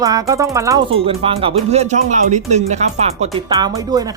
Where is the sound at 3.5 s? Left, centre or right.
Centre.